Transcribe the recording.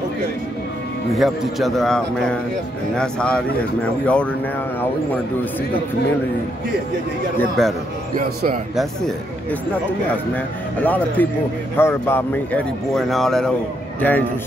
We helped each other out, man, and that's how it is, man. We older now, and all we want to do is see the community get better. Yes, sir. That's it. It's nothing else, man. A lot of people heard about me, Eddie Boy, and all that old dangerous.